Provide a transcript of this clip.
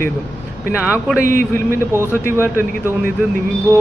പിന്നെ ആ കൂടെ ഈ ഫിലിമിന്റെ പോസിറ്റീവായിട്ട് എനിക്ക് തോന്നിയത് നിവിൻ.